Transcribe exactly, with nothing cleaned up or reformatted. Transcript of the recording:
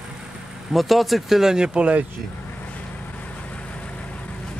Motocykl tyle nie poleci.